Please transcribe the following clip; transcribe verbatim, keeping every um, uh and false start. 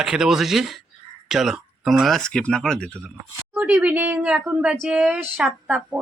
খেতে বসেছি, চলো তোমরা স্কিপ না করে দেখতে থাকো। গুড ইভিনিং, এখন বাজে সাতটা।